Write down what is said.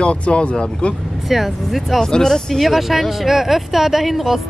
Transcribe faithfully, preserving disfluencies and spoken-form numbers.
Auch zu Hause haben. Guck. Tja, so sieht's aus. Nur, dass die hier wahrscheinlich äh, öfter dahin rosten.